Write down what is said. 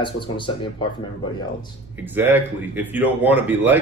That's what's going to set me apart from everybody else. Exactly. If you don't want to be like